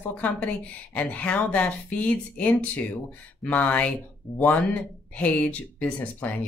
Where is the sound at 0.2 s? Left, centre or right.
Left.